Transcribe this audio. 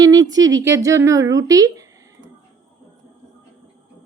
নিচ্ছি রিকের জন্য রুটি।